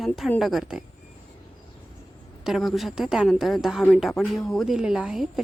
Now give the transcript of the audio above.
थंड करते. तर बघू शकता, त्यानंतर 10 मिनटं आपण हे होऊ दिलेलं आहे. तर.